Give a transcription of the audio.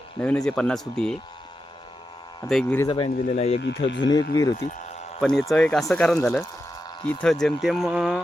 नवीनच आहे, 50 फुटी आहे. आता एक विहिरीचा पॉईंट दिलेला आहे. एक इथं जुनी एक विहीर होती, पण याचं एक असं कारण झालं की इथं जेमतेम.